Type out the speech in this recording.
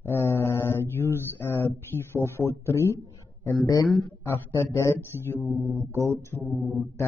Use P443, and then after that you go to